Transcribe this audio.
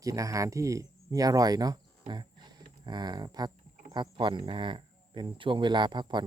กินอาหารที่มีอร่อยเนาะนะ พักผ่อนนะฮะเป็นช่วงเวลาพักผ่อน